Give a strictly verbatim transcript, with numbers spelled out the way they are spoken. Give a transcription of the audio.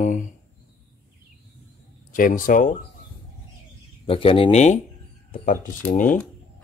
Chainsaw bagian ini tepat di sini.